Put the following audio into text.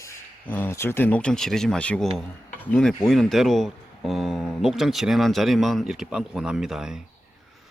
절대 녹장 칠하지 마시고 눈에 보이는 대로 녹장 칠해놓은 자리만 이렇게 빵꾸가 납니다.